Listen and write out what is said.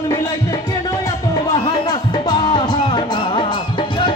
মিলাইতে কেন এত বাহানা বাহানা?